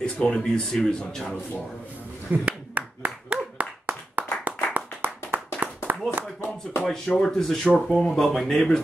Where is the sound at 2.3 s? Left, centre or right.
Right.